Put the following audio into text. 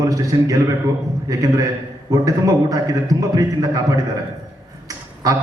Police station ಗೆಲ್ಲಬೇಕು, ಯಾಕೆಂದ್ರೆ ಹೊಟ್ಟೆ ತುಂಬಾ ಊಟ ಹಾಕಿದ್ದಾರೆ, ತುಂಬಾ ಪ್ರೀತಿಯಿಂದ ಕಾಪಾಡಿದ್ದಾರೆ. ಆ.